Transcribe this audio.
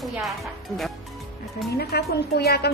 ครูยาค่ะ ตอนนี้นะคะ คุณครูยากำ